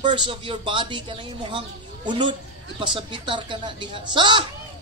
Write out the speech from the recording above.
Members of your body, kanang imong unod, ipasabitar ka na diha sa.